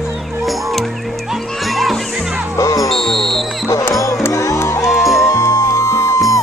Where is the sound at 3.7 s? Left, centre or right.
Left.